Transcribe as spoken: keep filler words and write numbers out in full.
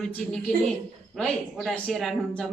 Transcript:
चिनी किनी है ओटा सेरान हुन्छ।